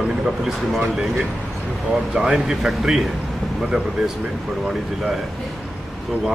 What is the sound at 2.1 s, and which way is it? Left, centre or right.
Speech, centre.